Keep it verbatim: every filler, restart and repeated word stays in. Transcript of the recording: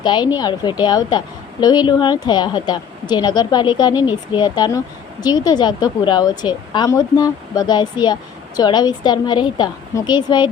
ગાયની અડફેટે આવતા લોહીલુહાણ થયા હતા, જે નગરપાલિકાની નિષ્ક્રિયતાનો જીવતો જાગતો પુરાવો છે. આમોદના બગાસિયા ચોડા વિસ્તારમાં રહેતા મુકેશભાઈ.